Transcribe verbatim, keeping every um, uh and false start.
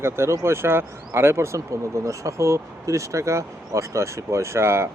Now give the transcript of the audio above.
তেরো পয়সা, আড়াই পার্সেন্ট প্রণোদনা সহ তিরিশ টাকা অষ্টআশি পয়সা।